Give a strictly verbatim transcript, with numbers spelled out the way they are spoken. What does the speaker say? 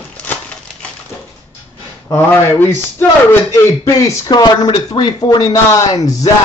All right, we start with a base card number to three forty-nine, Zach.